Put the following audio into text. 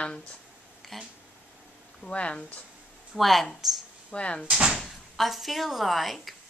Okay. Went. Went. Went. I feel like